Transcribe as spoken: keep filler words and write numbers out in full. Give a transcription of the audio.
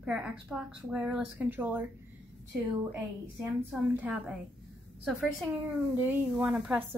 Pair Xbox wireless controller to a Samsung Tab A. So first thing you're going to do, you want to press